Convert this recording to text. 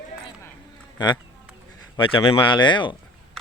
ฮะ ว่าจะไม่มาแล้ว